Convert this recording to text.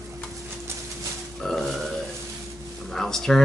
Miles turn.